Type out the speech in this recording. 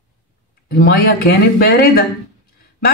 المية كانت باردة.